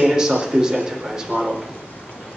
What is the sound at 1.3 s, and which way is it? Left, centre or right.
Speech, right.